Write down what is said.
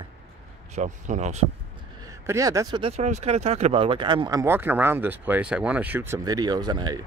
So who knows? But yeah, that's what I was kind of talking about. Like I'm walking around this place. I want to shoot some videos, and I